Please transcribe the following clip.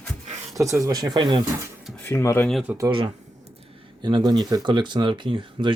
To, co jest właśnie fajne w Filmarenie, to to, że jednak oni te kolekcjonerki dość